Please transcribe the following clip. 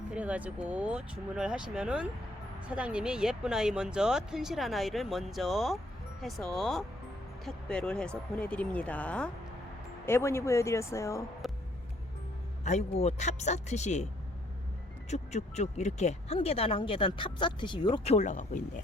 그래가지고 주문을 하시면은 사장님이 예쁜 아이 먼저, 튼실한 아이를 먼저 해서 택배를 해서 보내드립니다. 에보니 보여드렸어요. 아이고, 탑 쌓듯이 쭉쭉쭉 이렇게 한 계단 한 계단 탑 쌓듯이 이렇게 올라가고 있네요.